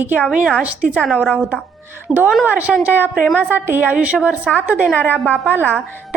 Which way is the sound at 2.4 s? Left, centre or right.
Centre.